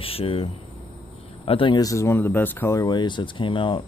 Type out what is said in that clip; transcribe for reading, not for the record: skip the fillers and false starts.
Shoe. I think this is one of the best colorways that's came out.